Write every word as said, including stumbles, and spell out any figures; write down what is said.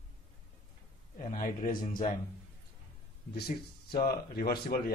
Anhydrase enzyme. This is a reversible reaction.